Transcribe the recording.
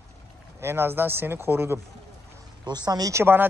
En azından seni korudum. Dostum iyi ki bana.